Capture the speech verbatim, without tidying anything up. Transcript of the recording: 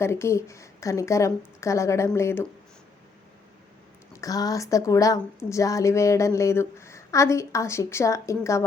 ఒక్కరికీ కనికరం కలగడం లేదు. కాస్త కూడా జాలి వేయడం లేదు. అది ఆ శిక్ష ఇంకా.